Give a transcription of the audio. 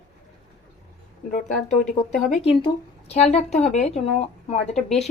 ডোটা তৈরি করতে হবে, কিন্তু খেয়াল রাখতে হবে যেন ময়দাটা বেশি।